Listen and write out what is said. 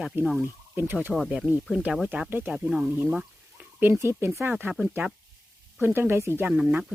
จ้าพี่น้องนี่เป็นช่อๆแบบนี้เพิ่นจะบ่จับได้อจ้าพี่น้องนี่เห็นบ่ เป็น10เป็น20ถ้าเพิ่นจับ เพิ่นจังไดสิย่างน้ำหนัก